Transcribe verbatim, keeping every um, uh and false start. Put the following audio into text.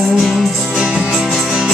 (no speech)